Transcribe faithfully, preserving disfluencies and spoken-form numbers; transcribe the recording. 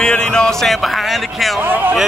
You know what I'm saying, behind the camera. Yeah.